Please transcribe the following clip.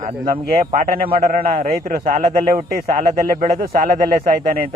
ಅದು ನಮಗೆ ಪಾಠನೇ ಮಾಡೋರಣ, ರೈತರು ಸಾಲದಲ್ಲೇ ಹುಟ್ಟಿ ಸಾಲದಲ್ಲೇ ಬೆಳೆದು ಸಾಲದಲ್ಲೇ ಸಾಯ್ತಾನೆ ಅಂತ.